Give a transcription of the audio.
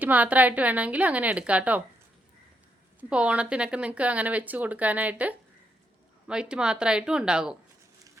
മാത്രമായിട്ട് വേണമെങ്കിൽ അങ്ങനെ എടുക്കാം കേട്ടോ. ഇപ്പോൾ ഓണത്തിനൊക്കെ നിങ്ങൾക്ക് അങ്ങനെ വെച്ച് കൊടുക്കാനായിട്ട് വൈറ്റ് മാത്രമായിട്ടും ഉണ്ടാകും.